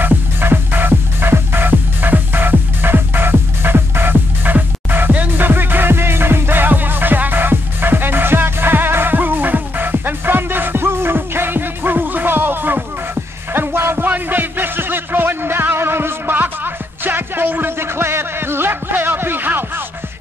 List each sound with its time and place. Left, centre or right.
0.0 s music: right